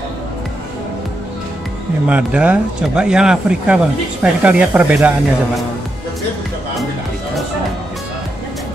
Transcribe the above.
Ini Mada, coba yang Afrika Bang, supaya kita lihat perbedaannya coba.